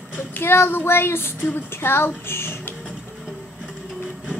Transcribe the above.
Get out of the way, you stupid couch.